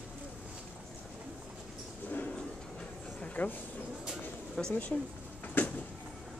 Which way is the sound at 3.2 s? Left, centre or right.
Left.